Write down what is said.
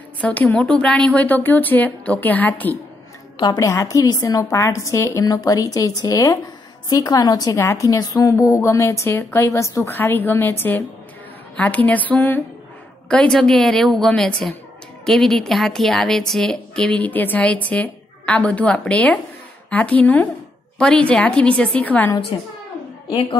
સૌથી મોટું પ્રાણી હોય તો કયું છે? તો કે હાથી. તો આપણે હાથી વિશેનો પાઠ છે, એમનો પરિચય છે શીખવાનો છે કે હાથીને શું બહુ ગમે છે, કઈ વસ્તુ ખાવી ગમે છે, હાથીને શું કઈ જગ્યાએ રહેવું ગમે છે, કેવી રીતે હાથી આવે છે, કેવી રીતે જાય છે, આ બધું આપણે હાથીનું પરિચય, હાથી વિશે શીખવાનું છે. એક.